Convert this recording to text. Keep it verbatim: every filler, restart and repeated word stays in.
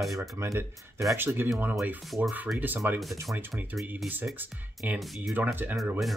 Highly recommend it. They're actually giving one away for free to somebody with a twenty twenty-three E V six, and you don't have to enter to win.